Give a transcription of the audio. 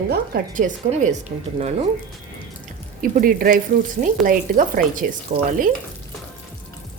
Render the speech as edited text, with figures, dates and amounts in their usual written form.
Cut చేసుకొని వేసుకుంటున్నాను. ఇప్పుడు ఈ డ్రై ఫ్రూట్స్ని లైట్గా ఫ్రై చేసుకోవాలి.